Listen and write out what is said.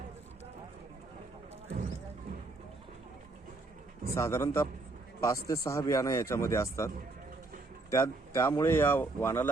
साधारणतः 5 ते 6 बियाणं याच्यामध्ये असतात. त्यामुळे या वाणाला.